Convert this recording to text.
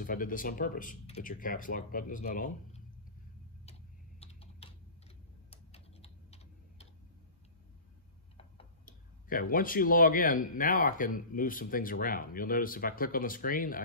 If I did this on purpose, that your caps lock button is not on. Okay, once you log in, now I can move some things around. You'll notice if I click on the screen, I